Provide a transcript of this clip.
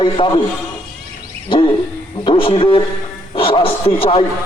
দাবি যে দোষীদের শাস্তি চাই।